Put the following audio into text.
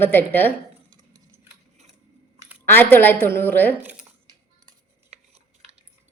8, 1990.